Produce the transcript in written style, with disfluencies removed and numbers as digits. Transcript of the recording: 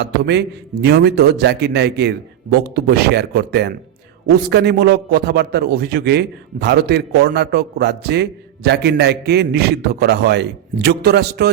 মাধ্যমে নিয়মিত জাকির নায়েকের বক্তব্য শেয়ার করতেন। উস্কানিমূলক কথাবার্তার অভিযোগে ভারতের কর্ণাটক রাজ্যে জাকির নায়েককে নিষিদ্ধ করা হয়। যুক্তরাষ্ট্র।